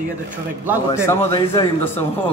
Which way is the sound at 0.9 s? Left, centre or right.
Centre.